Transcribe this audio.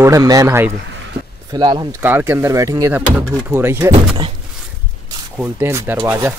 Road है, main highway. फिलहाल हम कार के अंदर बैठेंगे, तब तक धूप हो रही है। खोलते हैं दरवाज़ा।